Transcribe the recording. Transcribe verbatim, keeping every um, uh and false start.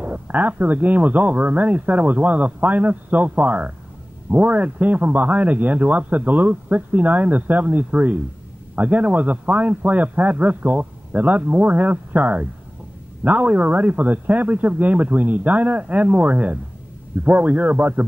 After the game was over, many said it was one of the finest so far. Moorhead came from behind again to upset Duluth sixty-nine to seventy-three. Again, it was a fine play of Pat Driscoll that led Moorhead's charge. Now we were ready for the championship game between Edina and Moorhead. Before we hear about the